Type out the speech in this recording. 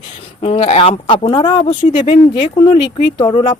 আপনারা অবশ্যই দেবেন যে কোনো লিকুইড তরল।